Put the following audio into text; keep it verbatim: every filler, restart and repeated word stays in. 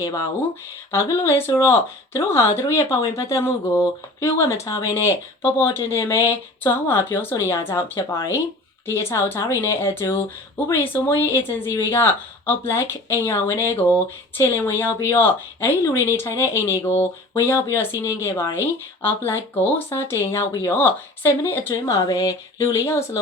ခဲ့ပါဘူး။ဘာဖြစ်လို့လဲဆိုတော့သူတို့ဟာသူတို့ရဲ့ပါဝင်ပတ်သက်မှုကိုလျှို့ဝှက်မထားဘဲနဲ့ပေါ်ပေါ်တင်တင်ပဲကြွားဝါပြောဆိုနေရကြောင်းဖြစ်ပါတယ်။ဒီအထောက်အထားတွေနဲ့အတူဥပဒေစိုးမိုးရေးအေဂျင်စီတွေက All Black အိမ်ယာဝင်းထဲကိုခြေလျင်ဝင်ရောက်ပြီးတော့အဲဒီလူတွေနေထိုင်တဲ့အိမ်တွေကိုဝင်ရောက်ပြီးတော့စီးနင်းခဲ့ပါတယ်။ All Black ကိုစတင်ရောက်ပြီးတော့ဆယ်မိနစ်အတွင်းမှာပဲလူလေးယောက်စလုံး။